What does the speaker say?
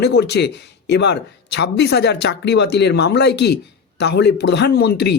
করছে এবার 26,000 চাকরি বাতিলের মামলায় কি তাহলে প্রধানমন্ত্রী?